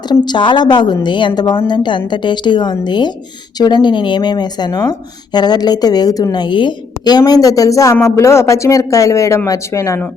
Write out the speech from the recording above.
మాత్రం చాలా బాగుంది. ఎంత బాగుందంటే అంత టేస్టీగా ఉంది. చూడండి నేను ఏమేమి వేసానో. ఎర్రగడ్డలు అయితే వేగుతున్నాయి. ఏమైందో తెలుసా, ఆ మబ్బులో పచ్చిమిరపకాయలు వేయడం మర్చిపోయినాను.